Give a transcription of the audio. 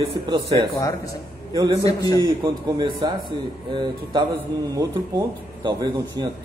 Esse processo. É claro que sim. Eu lembro 100%. Que quando começasse, tu estavas num outro ponto, talvez não tinha.